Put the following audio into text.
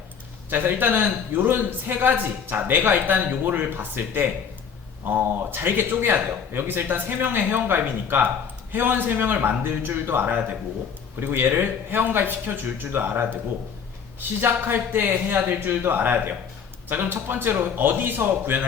자, 그래서 일단은 요런 세 가지. 자, 내가 일단 요거를 봤을 때 잘게 쪼개야 돼요. 여기서 일단 3명의 회원가입이니까 회원 3명을 만들 줄도 알아야 되고, 그리고 얘를 회원가입 시켜 줄 줄도 알아야 되고, 시작할 때 해야 될 줄도 알아야 돼요. 자, 그럼 첫 번째로 어디서 구현할